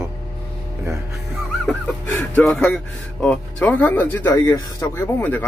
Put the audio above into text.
예. 정확한 건 진짜 이게 자꾸 해보면 이제.